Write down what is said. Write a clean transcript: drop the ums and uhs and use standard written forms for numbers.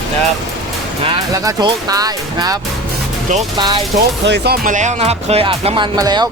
นะครับ นะแล้วก็โช้คตายนะครับ โช้คตายโช้คเคยซ่อมมาแล้วนะครับ เคยอัดน้ำมันมาแล้ว